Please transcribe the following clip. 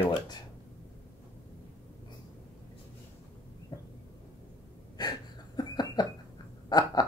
It.